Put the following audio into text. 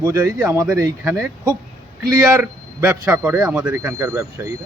বোঝাই যে আমাদের এইখানে খুব ক্লিয়ার ব্যবসা করে আমাদের এখানকার ব্যবসায়ীরা।